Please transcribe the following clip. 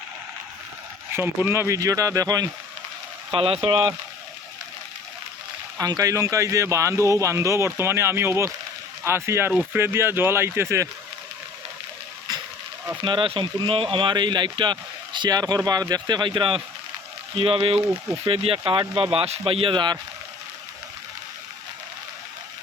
সম্পূর্ণ ভিডিওটা দেখুন। কালাছড়া আঙ্কাই লঙ্কাই যে বান্ধ, ও বান্ধ বর্তমানে আমি আছি আর উপরে দিয়া জল আইতেছে। আপনারা সম্পূর্ণ আমার এই লাইভটা শেয়ার করবার। দেখতে পাইতরা কিভাবে উপরে দিয়া কাঠ বা বাঁশ বাইয়া যার।